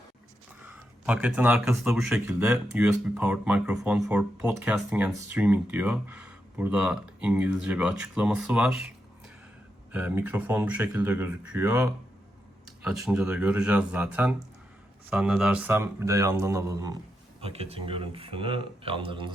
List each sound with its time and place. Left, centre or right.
0.6 s speech: centre
9.9 s speech: centre
17.4 s speech: right